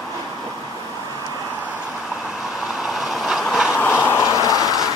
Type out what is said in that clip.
(no speech)